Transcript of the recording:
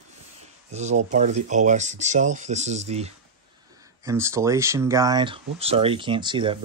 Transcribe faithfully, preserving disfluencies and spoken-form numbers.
This is all part of the O S itself. This is the installation guide. Oops, sorry, you can't see that.